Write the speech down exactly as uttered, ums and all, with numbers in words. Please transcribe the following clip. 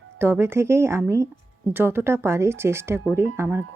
তবে থেকেই আমি যতটা পারি চেষ্টা করি আমার।